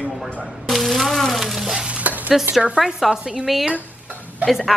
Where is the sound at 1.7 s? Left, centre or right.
Right.